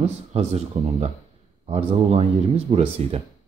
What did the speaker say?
Hazır konumda. Arızalı olan yerimiz burasıydı.